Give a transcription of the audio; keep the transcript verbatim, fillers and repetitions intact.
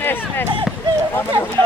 Mes, mes.